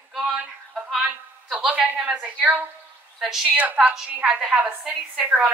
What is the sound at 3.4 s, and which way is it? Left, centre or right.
Speech, right.